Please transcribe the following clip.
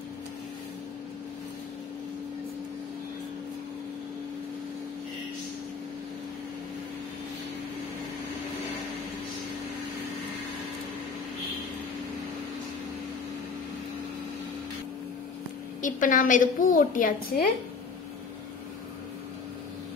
இப்போ நாம இது பூ ஒட்டியாச்சு.